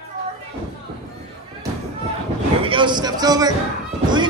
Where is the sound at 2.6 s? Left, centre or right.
Centre.